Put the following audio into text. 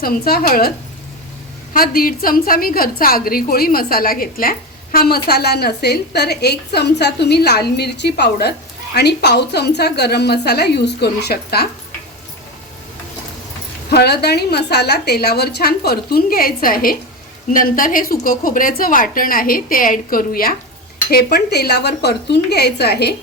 चमचा हळद, हा 1.5 चमचा मी घरचा आगरी कोळी मसाला घेतलाय. हा मसाला नसेल तर 1 चमचा तुम्ही लाल मिरची पावडर आणि पाव चमचा गरम मसाला यूज करू शकता. हळद आणि मसाला तेलावर छान परतून घ्यायचा आहे. नंतर हे सुकं खोबऱ्याचं वाटण आहे ते ॲड करूया. हे पण तेलावर परतून घ्यायचं आहे.